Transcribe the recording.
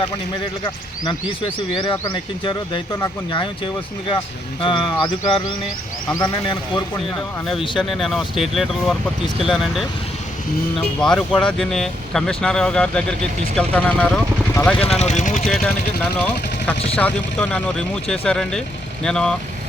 లేకుండా ఇమీడియట్గా నన్ను తీసివేసి వేరే అతను ఎక్కించారు. దయతో నాకు న్యాయం చేయవలసిందిగా అధికారులని అందరినీ నేను కోరుకుంటున్నాను అనే విషయాన్ని నేను స్టేట్ లీడర్ల వరకు తీసుకెళ్ళానండి. వారు కూడా దీన్ని కమిషనర్ గారి దగ్గరికి తీసుకెళ్తానన్నారు. అలాగే నన్ను రిమూవ్ చేయడానికి నన్ను కక్ష సాధింపుతో నన్ను రిమూవ్ చేశారండి. నేను.